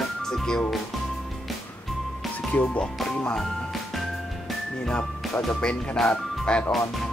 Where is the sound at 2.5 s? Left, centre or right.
Left.